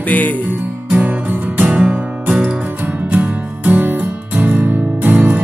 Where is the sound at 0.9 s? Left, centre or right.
Right.